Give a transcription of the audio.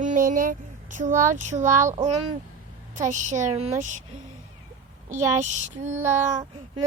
Çuval çuval un taşırmış. Yaşlanıp.